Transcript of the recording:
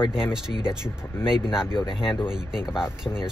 Damage to you that you maybe not be able to handle, and you think about killing yourself.